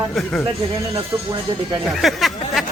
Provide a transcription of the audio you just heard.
इथल्या ठिकाणी नसतो, पुण्याच्या ठिकाणी असतो.